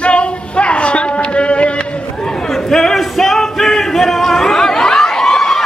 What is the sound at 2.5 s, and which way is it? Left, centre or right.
Music, centre.